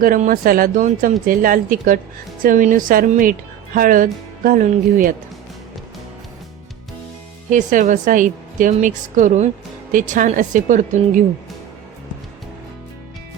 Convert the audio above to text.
गरम मसाला, 2 चमचे लाल तिखट, चवीनुसार मीठ, हळद घालून घेऊयात. हे सर्व साहित्य मिक्स करून ते छान असे परतून घेऊ.